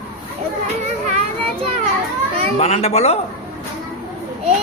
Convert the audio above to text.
এখানে হ্যান্ড আছে। বানানটা বলো।